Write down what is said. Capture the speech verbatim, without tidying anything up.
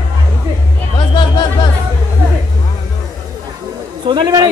बस बस बस बस. Sonali madam.